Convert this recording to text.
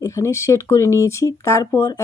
এখানে সেট করে নিয়েছি। তারপর।